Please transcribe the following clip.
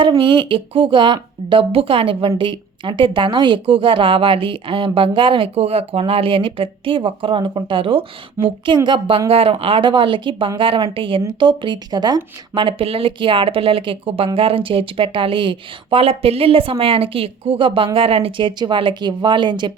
ఎక్కువగా డబ్బు కానివ్వండి, అంటే ధనం ఎక్కువగా రావాలి, బంగారం ఎక్కువగా కొనాలి అని ప్రతి ఒక్కరూ అనుకుంటారు. ముఖ్యంగా బంగారం, ఆడవాళ్ళకి బంగారం అంటే ఎంతో ప్రీతి కదా. మన పిల్లలకి, ఆడపిల్లలకి ఎక్కువ బంగారం చేర్చి పెట్టాలి, వాళ్ళ పెళ్ళిళ్ళ సమయానికి ఎక్కువగా బంగారాన్ని చేర్చి వాళ్ళకి ఇవ్వాలి అని చెప్పి.